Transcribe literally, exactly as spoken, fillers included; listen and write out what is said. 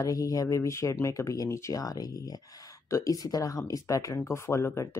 रही है wavy shade में, कभी ये नीचे आ रही है। तो इसी तरह हम इस पैटर्न को फॉलो करते।